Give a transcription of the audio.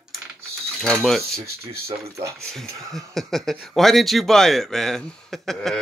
How much? 67,000. Why didn't you buy it, man?